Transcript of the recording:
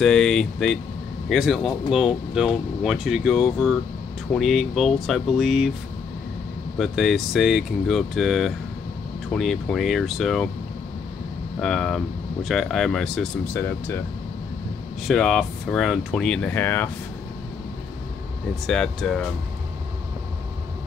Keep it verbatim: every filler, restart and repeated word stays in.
They, they I guess they don't, don't, don't want you to go over twenty-eight volts, I believe, but they say it can go up to twenty-eight point eight or so, um, which I, I have my system set up to shut off around twenty-eight and a half. It's at um,